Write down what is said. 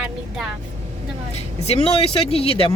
Мамі дав. Давай. Зі мною сьогодні їде.